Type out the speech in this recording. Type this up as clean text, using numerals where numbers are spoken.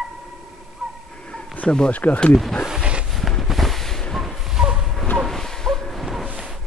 Собачка охрипла.